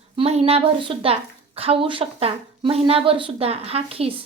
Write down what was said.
महिनाभरसुद्धा खाऊ शकता. महिनाभरसुद्धा हा खीस.